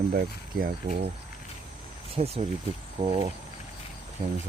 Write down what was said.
맨발 걷기 하고 새소리 듣고 그러면서.